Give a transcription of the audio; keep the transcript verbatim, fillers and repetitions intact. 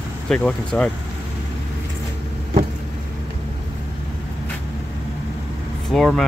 Take a look inside. Floor mat.